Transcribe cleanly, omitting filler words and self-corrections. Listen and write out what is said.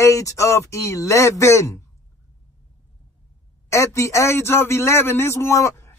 Age of 11. At the age of 11, this one.